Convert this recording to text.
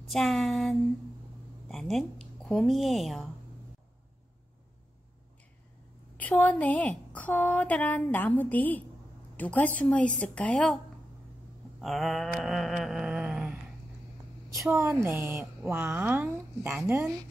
짠! 나는 곰이에요. 초원에 커다란 나무 뒤 누가 숨어 있을까요? 초원의 왕, 나는.